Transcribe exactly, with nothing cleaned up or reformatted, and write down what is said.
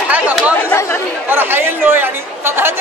حاجة خالص. فراح قايل له يعني طب هات.